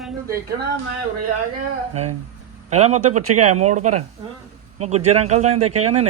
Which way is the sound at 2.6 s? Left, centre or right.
Right.